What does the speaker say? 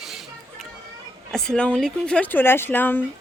আসসালামু আলাইকুম স্যার, চলে আসলাম।